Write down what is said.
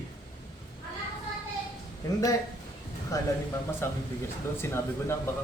Hindi. Akala ni Mama sa amin bigas doon. Sinabi ko na baka.